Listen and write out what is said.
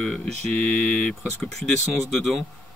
J'ai presque plus d'essence dedans.